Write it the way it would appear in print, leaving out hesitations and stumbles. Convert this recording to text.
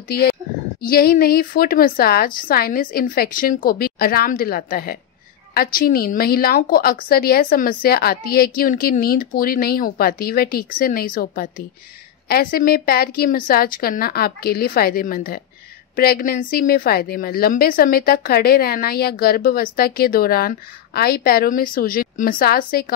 होती है। यही नहीं, foot massage sinus infection को भी आराम दिलाता है। अच्छी नींद। महिलाओं को अक्सर यह समस्या आती है कि उनकी नींद पूरी नहीं हो पाती, वह ठीक से नहीं सो पाती। ऐसे में पैर की मसाज करना आपके लिए फ़ायदेमंद है। प्रेगनेंसी में फ़ायदेमंद। लंबे समय तक खड़े रहना या गर्भावस्था के दौरान आई पैरों में सूजन मसाज से।